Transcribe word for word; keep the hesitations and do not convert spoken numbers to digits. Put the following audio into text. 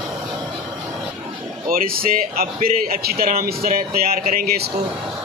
और इससे अब फिर अच्छी तरह हम इस तरह तैयार करेंगे इसको।